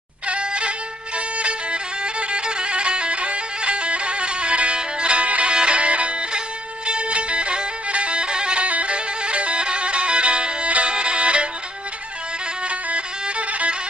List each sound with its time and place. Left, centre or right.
0.3 s music: right
5.5 s music: right
8.6 s music: right
12.6 s music: right